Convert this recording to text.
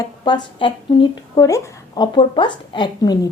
এক পাশ 1 মিনিট করে, অপর পাশ 1 মিনিট।